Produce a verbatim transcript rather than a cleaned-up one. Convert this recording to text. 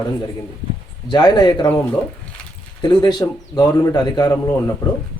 జరిగింది. జాయిన్ అయ్యే క్రమంలో తెలుగుదేశం గవర్నమెంట్ అధికారంలో ఉన్నప్పుడు.